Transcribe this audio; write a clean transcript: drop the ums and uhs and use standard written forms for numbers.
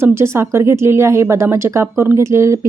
चमचे साखर घेतलेली आहे, बदामाचे काप करून घेतलेले.